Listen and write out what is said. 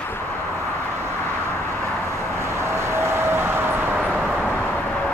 (no speech)